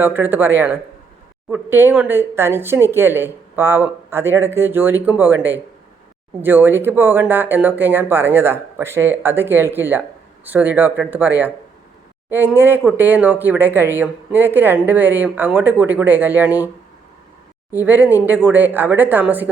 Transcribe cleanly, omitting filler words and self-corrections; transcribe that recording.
ഡോക്ടറെ അടുത്ത് പറയാണ്. കുട്ടിയെയും കൊണ്ട് തനിച്ച് നിൽക്കുകയല്ലേ പാവം, അതിനിടക്ക് ജോലിക്കും പോകണ്ടേ? ജോലിക്ക് പോകണ്ട എന്നൊക്കെ ഞാൻ പറഞ്ഞതാ, പക്ഷേ അത് കേൾക്കില്ല. ശ്രുതി ഡോക്ടറെ അടുത്ത് പറയാ. എങ്ങനെ കുട്ടിയെ നോക്കി ഇവിടെ കഴിയും? നിനക്ക് രണ്ടുപേരെയും അങ്ങോട്ട് കൂട്ടിക്കൂടെ കല്യാണി? ഇവർ നിന്റെ കൂടെ അവിടെ താമസിക്കും.